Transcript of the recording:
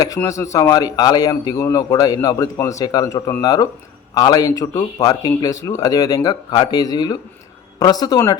లక్ష్మీనరసింహస్వామి ఆలయం దిగువలో కూడా ఎన్నో అభివృద్ధి పనులు శ్రీకారం చుట్టున్నారు. ఆలయం చుట్టూ పార్కింగ్ ప్లేసులు, అదేవిధంగా కాటేజీలు, ప్రస్తుతం ఉన్న.